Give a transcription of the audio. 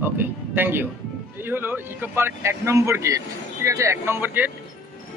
Okay, thank you. এই হলো eco park 1 নম্বর gate, ঠিক আছে, 1 নম্বর গেট।